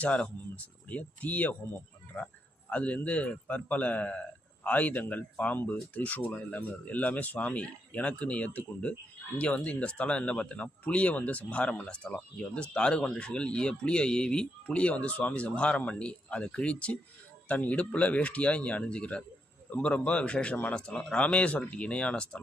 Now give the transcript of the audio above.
ஹோமம்னு சொல்லக்கூடிய தீய ஹோமம் பண்ணுறா. அதுலேருந்து பற்பல ஆயுதங்கள், பாம்பு, திரிசூலம் எல்லாமே வருது. எல்லாமே சுவாமி எனக்குன்னு ஏற்றுக்கொண்டு இங்கே வந்து இந்த ஸ்தலம் என்ன பார்த்தீங்கன்னா புலியை வந்து சம்ஹாரம் பண்ண ஸ்தலம். இங்கே வந்து தாருகவன ரிஷிகள் புலியை ஏவி புலியை வந்து சுவாமி சம்ஹாரம் பண்ணி அதை கிழித்து தன் இடுப்பில் வேஷ்டியாக இங்கே அணிஞ்சுக்கிறார். ரொம்ப ரொம்ப விசேஷமான ஸ்தலம், ராமேஸ்வரத்துக்கு இணையான ஸ்தலம்.